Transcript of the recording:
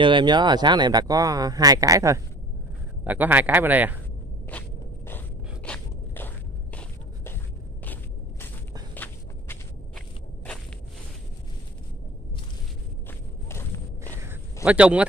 Như em nhớ là sáng nay em đặt có hai cái thôi, đặt có hai cái bên đây à. Nói chung.